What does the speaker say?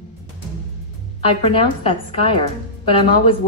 I pronounce that Skyr, but I'm always